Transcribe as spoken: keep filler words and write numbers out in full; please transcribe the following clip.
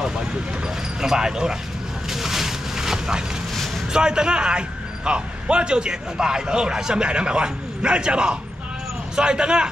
两百就好啦。来，刷肠仔爱，吼，我招一个两百就好来，啥物爱两百块？来食无？刷肠仔。